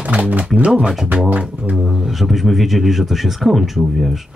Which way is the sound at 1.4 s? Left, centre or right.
Right.